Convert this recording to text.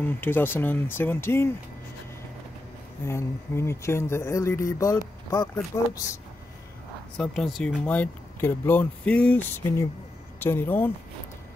2017, and when you change the LED bulb, parklight bulbs, sometimes you might get a blown fuse when you turn it on.